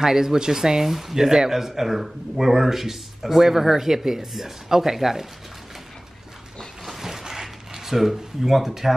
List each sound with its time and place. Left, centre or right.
0.0 s speech: centre
6.9 s a sound: centre
7.8 s speech: centre